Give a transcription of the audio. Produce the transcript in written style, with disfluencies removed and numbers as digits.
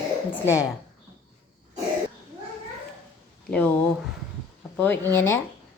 മനസ്സിലായോ? ഹലോ. അപ്പോൾ ഇങ്ങനെ.